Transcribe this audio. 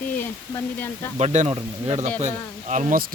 ಬಂದಿದೆ ಅಂತ. ಬಡ್ಡೆ ನೋಡ್ರಿ ಮೇಡಮ್, ಎರಡು ದಪ್ಪ ಇದೆ ಆಲ್ಮೋಸ್ಟ್.